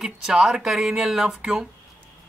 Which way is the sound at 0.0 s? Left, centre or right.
Centre.